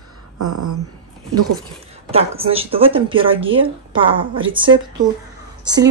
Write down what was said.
духовке. Так, значит, в этом пироге по рецепту.